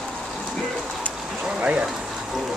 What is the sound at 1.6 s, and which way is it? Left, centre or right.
Speech, right.